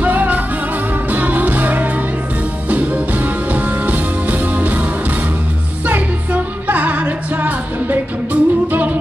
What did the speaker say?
Say that somebody tries to make a move on.